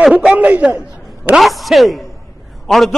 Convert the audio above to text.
હું કામ લઈ જાય? રસ છે. અડધો.